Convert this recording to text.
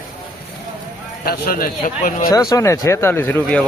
656. 646 રૂપિયા.